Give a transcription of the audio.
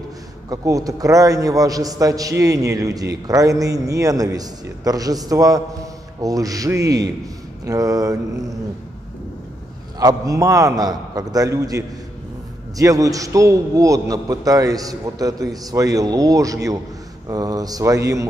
какого-то крайнего ожесточения людей, крайней ненависти, торжества лжи, обмана, когда люди делают что угодно, пытаясь вот этой своей ложью, своим